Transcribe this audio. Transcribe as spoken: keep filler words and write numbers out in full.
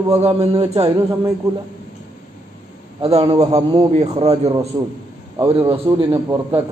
പോകാമെന്ന് വെച്ചാൽ അതിനും സമ്മതിക്കൂല. അതാണ് വഹമ്മൂ ബി ഇഖ്റാജ് റസൂൽ, അവർ റസൂലിനെ പുറത്താക്കാൻ.